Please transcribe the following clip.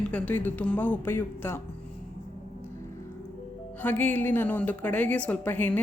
ಅಂತೂ ಇದು ತುಂಬ ಉಪಯುಕ್ತ. ಹಾಗೆ ಇಲ್ಲಿ ನಾನು ಒಂದು ಕಡೆಗೆ ಸ್ವಲ್ಪ ಎಣ್ಣೆ.